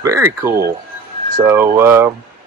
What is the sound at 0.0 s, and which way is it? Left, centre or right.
Speech, centre.